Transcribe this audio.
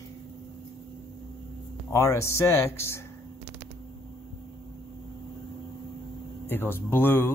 RS6, it goes blue.